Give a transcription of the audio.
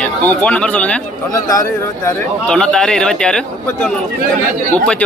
உங்கள் phone number சொல்லுங்கள். 96 26 96 26 31 31.